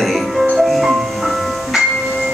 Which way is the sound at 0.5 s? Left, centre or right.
Centre.